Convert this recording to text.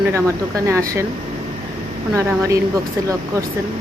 আমার দোকানে আসেন, ওনারা আমার ইনবক্সে লক করছেন।